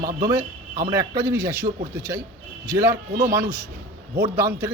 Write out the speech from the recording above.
মাধ্যমে আমরা একটা জিনিস অ্যাসিওর করতে চাই, জেলার কোনো মানুষ ভোট দান থেকে।